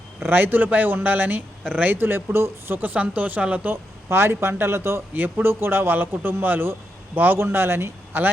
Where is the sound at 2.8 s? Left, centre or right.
Right.